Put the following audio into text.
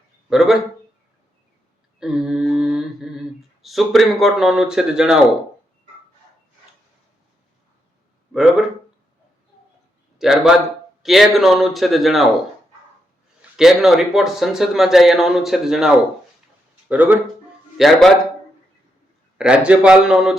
બરોબર? સુપ્રીમ કોર્ટનો અનુચ્છેદ જણાવો. બરોબર? ત્યારબાદ કેગનો અનુચ્છેદ જણાવો. કેગનો રિપોર્ટ સંસદમાં જાય એનો અનુચ્છેદ જણાવો. બરોબર? ત્યારબાદ રાજ્યપાલનો અનુચ્છેદ.